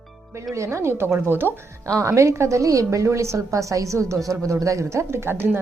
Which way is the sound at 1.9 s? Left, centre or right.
Right.